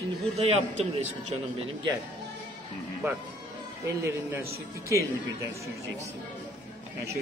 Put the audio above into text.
Şimdi burada yaptım resmi canım benim, gel. Bak, ellerinden sür, iki elini birden süreceksin. Yani şöyle.